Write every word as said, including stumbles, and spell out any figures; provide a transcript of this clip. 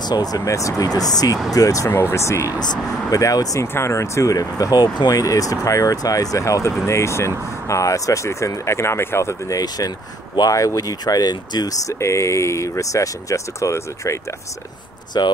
Households domestically to seek goods from overseas. But that would seem counterintuitive. If the whole point is to prioritize the health of the nation, uh, especially the economic health of the nation, why would you try to induce a recession just to close the trade deficit? So.